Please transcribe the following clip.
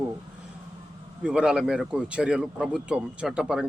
వివరాల మేరకు చర్యలు ప్రభుత్వం చట్టపరంగా.